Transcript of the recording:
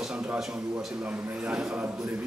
Concentration bi war si làmb, mais yaa ngi xalaat bëre bi.